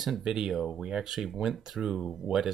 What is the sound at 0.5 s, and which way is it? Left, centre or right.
Speech, centre.